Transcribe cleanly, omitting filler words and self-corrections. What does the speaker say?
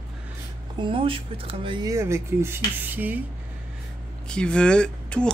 Comment je peux travailler avec une fifi qui veut tout?